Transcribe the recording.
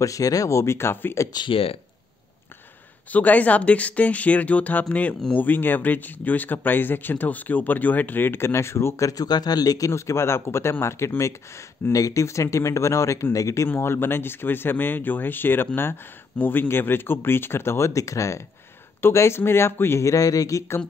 पर शेयर है वो भी काफ़ी अच्छी है। सो गाइज आप देख सकते हैं शेयर जो था अपने मूविंग एवरेज जो इसका प्राइस एक्शन था उसके ऊपर जो है ट्रेड करना शुरू कर चुका था, लेकिन उसके बाद आपको पता है मार्केट में एक नेगेटिव सेंटीमेंट बना और एक नेगेटिव माहौल बना, जिसकी वजह से हमें जो है शेयर अपना मूविंग एवरेज को ब्रीच करता हुआ दिख रहा है। तो गाइस मेरे आपको यही राय रहेगी,